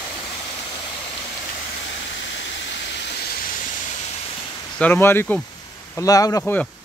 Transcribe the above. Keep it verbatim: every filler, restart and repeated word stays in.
السلام عليكم، الله يعاون أخويا.